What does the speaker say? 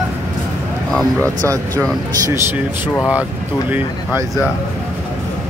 আমরা চারজন, শিশির, সোহাগ, তুলি, ফাইজা।